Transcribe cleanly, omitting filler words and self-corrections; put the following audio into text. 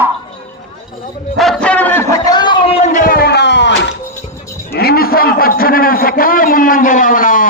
18 సెకండ్లు ముందంజలో ఉన్నాయి. నిమిషం 18 సెకండ్లు ముందంజలో ఉన్నాయి.